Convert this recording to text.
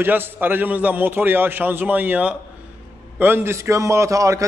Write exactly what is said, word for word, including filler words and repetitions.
Yapacağız. Aracımızda motor yağı, şanzıman yağı, ön disk, ön balata, arka